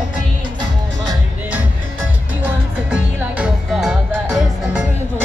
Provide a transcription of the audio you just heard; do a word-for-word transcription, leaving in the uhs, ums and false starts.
Being small-minded, you want to be like your father. Is approval.